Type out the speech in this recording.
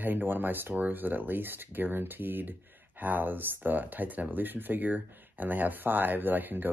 Heading to one of my stores that at least guaranteed has the Titan Evolution figure, and they have 5 that I can go